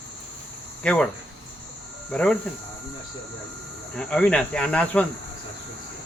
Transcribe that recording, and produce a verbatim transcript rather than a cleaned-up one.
કેવળ, બરાબર છે ને? હા, અવિનાશી, આ નાશવંત.